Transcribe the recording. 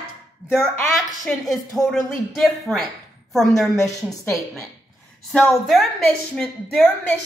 Their action is totally different from their mission statement. So their mission